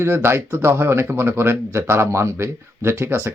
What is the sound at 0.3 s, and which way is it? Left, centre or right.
Speech, right.